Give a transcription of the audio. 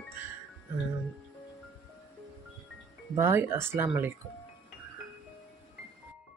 பாய், அஸ்ஸலாமு அலைக்கும்.